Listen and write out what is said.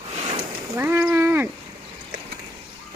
One.